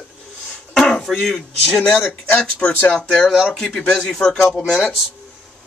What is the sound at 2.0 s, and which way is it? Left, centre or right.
Speech, left.